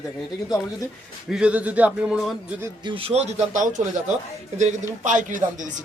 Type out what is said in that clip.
দেখেন, এটা কিন্তু আমরা যদি ভিডিওতে যদি আপনি মনে করেন যদি 200 দিতাম তাও চলে যেত, কিন্তু এটা কিন্তু পাইকারি দাম দিয়ে দিচ্ছি।